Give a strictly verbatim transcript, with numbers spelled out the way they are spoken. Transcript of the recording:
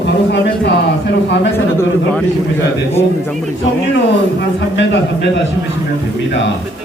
가로 사 미터, 세로 사 미터 정도로 넓게 심으셔야 되고 작물이죠. 석류는 한 삼 미터, 삼 미터 심으시면 됩니다.